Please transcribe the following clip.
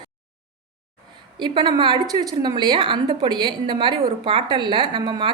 இப்போ நம்ம அடித்து வச்சுருந்தோம் இல்லையா, அந்த பொடியை இந்த மாதிரி ஒரு பாட்டலில் நம்ம